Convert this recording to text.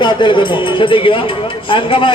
കാത്തിരിക്കുന്നു. ശ്രദ്ധിക്കുക. അങ്കമാലി.